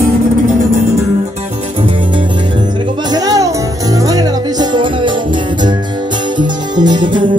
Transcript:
Se le compa Genaro, bájale la pista cubana, viejo.